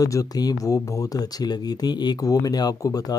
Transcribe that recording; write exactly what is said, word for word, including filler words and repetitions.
जो थी वो बहुत अच्छी लगी थी। एक वो मैंने आपको बता।